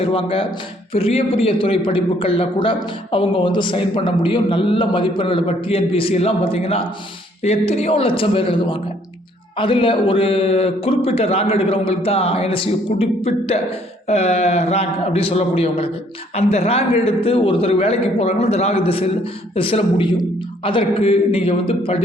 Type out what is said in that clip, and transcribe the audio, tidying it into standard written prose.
ஆயிடுவாங்க. பெரிய பெரிய துறை படிப்புகளில் கூட அவங்க வந்து சைன் பண்ண முடியும். நல்ல மதிப்பெண்கள். இப்போ டிஎன்பிஎஸ்சி எல்லாம் பார்த்திங்கன்னா எத்தனையோ லட்சம் பேர் எழுதுவாங்க. அதில் ஒரு குறிப்பிட்ட ரேங்க் எடுக்கிறவங்களுக்கு தான் என்ன செய்யும், குறிப்பிட்ட ரேங்க் அப்படின்னு சொல்லக்கூடியவங்களுக்கு அந்த ரேங்க் எடுத்து ஒருத்தர் வேலைக்கு போகிறாங்கன்னா அந்த ரேங்க் திசையில் முடியும். அதற்கு நீங்கள் வந்து.